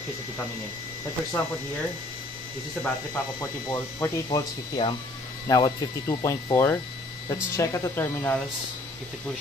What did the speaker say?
Electricity coming in. Like for example here, this is a battery pack of 40 volts, 48 volts, 50 amp. Now at 52.4. Let's check at the terminals if it will.